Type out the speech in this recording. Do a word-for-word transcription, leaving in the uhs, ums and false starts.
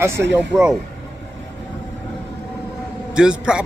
I said, yo, bro, there's probably